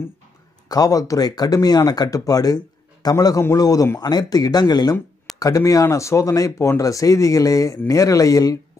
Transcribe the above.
காவல்துறை கடுமையான கட்டுப்பாடு, தமிழகம் முழுவதும் அனைத்து இடங்களிலும் கடுமையான சோதனை போன்ற செய்திகளே நேரலையில்.